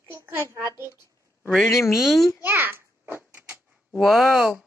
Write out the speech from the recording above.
You can have it. Really, me? Yeah. Wow.